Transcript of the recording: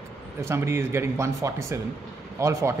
If somebody is getting 147, all 40.